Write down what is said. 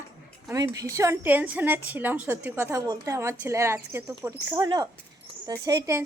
আমি ভীষণ টেনশনে ছিলাম সত্যি কথা বলতে। আমার ছেলের আজকে তো পরীক্ষা হলো, তো সেই।